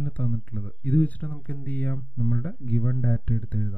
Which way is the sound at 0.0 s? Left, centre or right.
Left.